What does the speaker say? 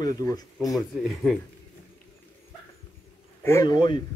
Da duvaš? Ko mrzi. Koji loji.